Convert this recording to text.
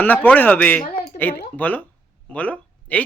রান্না পরে হবে। এই বলো বলো এই।